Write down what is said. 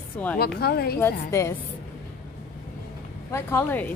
This one. What color is that? What's this? What color is